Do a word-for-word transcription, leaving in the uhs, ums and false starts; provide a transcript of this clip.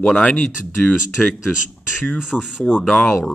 What I need to do is take this two for four dollars.